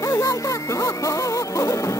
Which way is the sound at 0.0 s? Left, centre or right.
Left.